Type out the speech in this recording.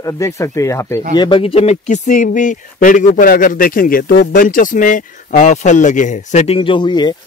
देख सकते हैं यहाँ पे ये बगीचे में किसी भी पेड़ के ऊपर अगर देखेंगे तो बंचस में फल लगे हैं, सेटिंग जो हुई है।